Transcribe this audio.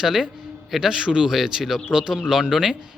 সালে এটা শুরু হয়েছিল প্রথম লন্ডনে।